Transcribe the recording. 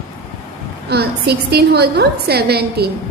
16 হৈ গ'ল, 17।